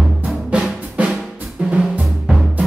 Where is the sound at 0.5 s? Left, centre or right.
Centre.